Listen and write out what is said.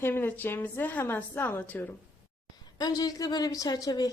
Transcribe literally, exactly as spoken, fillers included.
Temin edeceğimizi hemen size anlatıyorum. Öncelikle böyle bir çerçeveye